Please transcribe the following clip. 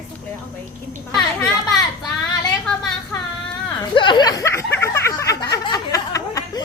สุกแล้วเอาไปกินที่บ้าน บาท5 บาทจ้าเลขเข้ามาค่ะ ได้ได้เยอะเอา